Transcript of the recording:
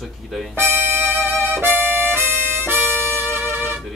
Aqui daí.